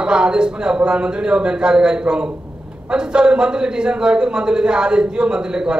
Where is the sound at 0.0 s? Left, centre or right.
Right.